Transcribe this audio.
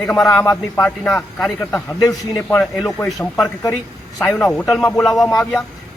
એક અમારા આમ આદમી પાર્ટીના કાર્યકર્તા હરદેવસિંહને પણ એ લોકોએ સંપર્ક કરી સાયોના હોટલમાં બોલાવવામાં આવ્યા.